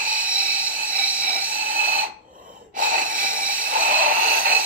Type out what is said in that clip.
(no speech)